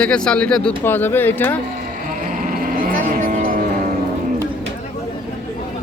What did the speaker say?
থেকে 4 লিটার দুধ পাওয়া যাবে। এটা।